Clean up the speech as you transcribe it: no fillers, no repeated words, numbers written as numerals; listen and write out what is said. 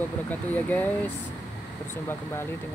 Wabarakatuh ya guys. Berjumpa kembali dengan